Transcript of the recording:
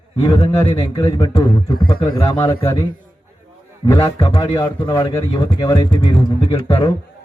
ఈ విధంగా నేను ఎంకరేజ్మెంట్ చుట్టుపక్కల గ్రామాలకు కానీ ఇలా కబడ్డీ ఆడుతున్న వాడు కానీ యువతకి ఎవరైతే మీరు ముందుకెళ్తారో.